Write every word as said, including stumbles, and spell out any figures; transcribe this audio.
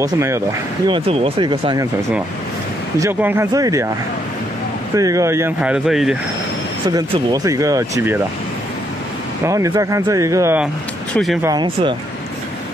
是没有的，因为淄博是一个三线城市嘛。你就光看这一点啊，这一个烟台的这一点是跟淄博是一个级别的。然后你再看这一个出行方式。